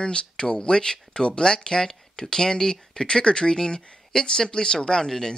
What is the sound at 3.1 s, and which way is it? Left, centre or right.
Speech, left.